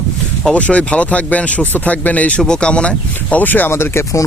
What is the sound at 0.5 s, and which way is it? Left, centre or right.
Speech, left.